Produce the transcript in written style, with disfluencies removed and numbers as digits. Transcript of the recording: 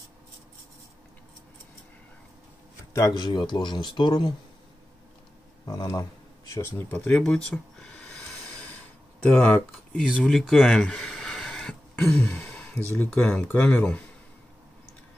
Также ее отложим в сторону. Она нам сейчас не потребуется. Так, извлекаем камеру.